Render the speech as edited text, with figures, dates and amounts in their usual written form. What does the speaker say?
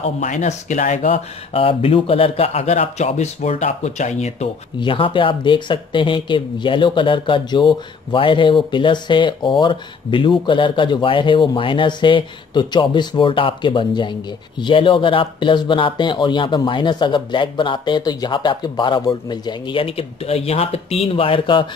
और माइनस कहलाएगा blue colour का, अगर आप 24 वोल्ट आपको चाहिए तो। यहाँ पे आप देख सकते हैं कि येलो कलर का जो वायर है वो प्लस है और ब्लू कलर का जो वायर है वो माइनस है, तो 24 वोल्ट आपके बन जाएंगे। येलो अगर आप प्लस बनाते हैं और यहाँ पे माइनस अगर ब्लैक बनाते हैं तो यहाँ पे आपके 12 वोल्ट मिल जाएंगे। यानी कि यहाँ पे 3 वायर का